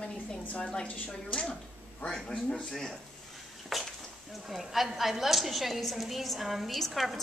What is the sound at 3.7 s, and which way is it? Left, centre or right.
A woman's voice, centre.